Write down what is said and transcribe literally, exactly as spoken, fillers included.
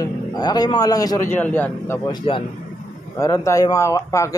Ay, yung mga langis original yan. Tapos dyan, meron tayo mga packet.